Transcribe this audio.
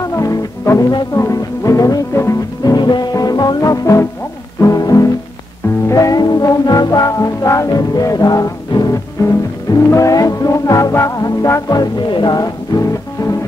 Con mi beso muy felices viviremos los tres. Tengo una vaca lechera, no es una vaca cualquiera.